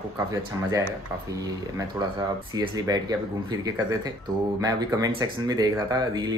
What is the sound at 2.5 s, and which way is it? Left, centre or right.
Speech, centre.